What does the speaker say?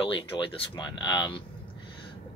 Really enjoyed this one.